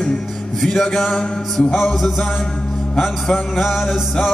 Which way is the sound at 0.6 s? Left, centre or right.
Centre.